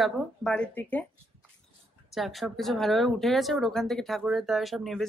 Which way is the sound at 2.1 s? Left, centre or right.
Centre.